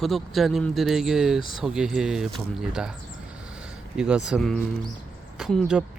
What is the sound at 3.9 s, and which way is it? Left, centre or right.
Speech, centre.